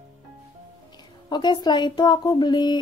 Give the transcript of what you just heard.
Oke, setelah itu aku beli